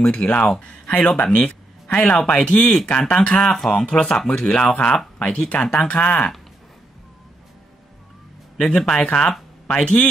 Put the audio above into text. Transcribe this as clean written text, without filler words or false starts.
มือถือเราให้ลบแบบนี้ให้เราไปที่การตั้งค่าของโทรศัพท์มือถือเราครับไปที่การตั้งค่า เลื่อนขึ้นไปครับไปที่